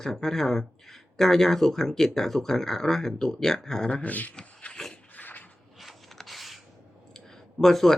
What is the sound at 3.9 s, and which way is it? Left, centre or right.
Speech, left.